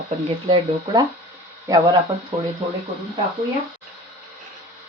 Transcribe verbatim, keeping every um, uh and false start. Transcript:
आपण घेतलाय ढोकळा, यावर आपण थोडे थोडे करून टाकूया.